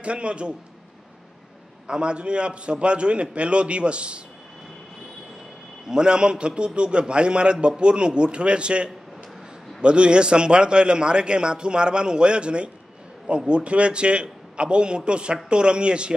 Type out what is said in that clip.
વ્યાખ્યાનમાં જોઉં, આમ આજની આ સભા જોઈને પહેલો દિવસ મને આમ આમ થતું હતું કે ભાઈ મહારાજ બપોરનું ગોઠવે છે, બધું એ સંભાળતા એટલે મારે ક્યાંય માથું મારવાનું હોય જ નહીં, પણ ગોઠવે છે. આ બહુ મોટો સટ્ટો રમીએ છીએ.